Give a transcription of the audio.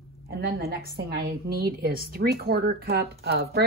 And then the next thing I need is 3/4 cup of bread.